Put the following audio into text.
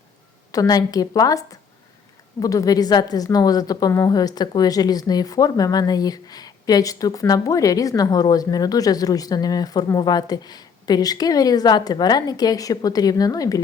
Тоненький пласт. Буду вирізати знову за допомогою ось такої желізної форми. У мене їх 5 штук в наборі різного розміру. Дуже зручно ними формувати пиріжки вирізати, вареники, якщо потрібно, ну і біля.